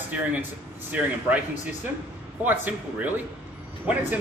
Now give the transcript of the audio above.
Steering and braking system, quite simple really. When it's in